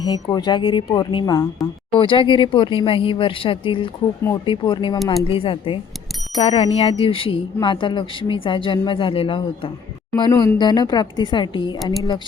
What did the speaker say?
हे कोजागिरी पौर्णिमा. कोजागिरी पौर्णिमा ही वर्षातील खूप मोठी पौर्णिमा मानली जाते, कारण या दिवशी माता लक्ष्मीचा जन्म झालेला होता. म्हणून धनप्राप्तीसाठी आणि लक्ष्मी.